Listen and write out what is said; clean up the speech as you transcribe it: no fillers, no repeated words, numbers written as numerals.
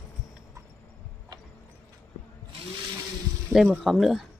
Đây một khóm nữa.